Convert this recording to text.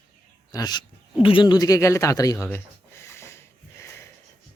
আর দুজন দুদিকে গেলে তাড়াতাড়ি হবে।